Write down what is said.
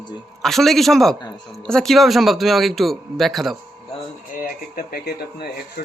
জি। আসলে কি সম্ভব? হ্যাঁ, সম্ভব। আচ্ছা, কীভাবে সম্ভব তুমি আমাকে একটু ব্যাখ্যা দাও। কারণ এক একটা প্যাকেট আপনার 100।